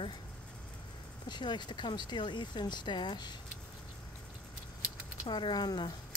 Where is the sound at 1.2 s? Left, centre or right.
Left.